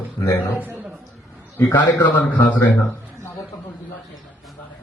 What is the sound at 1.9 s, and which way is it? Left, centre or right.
Speech, left.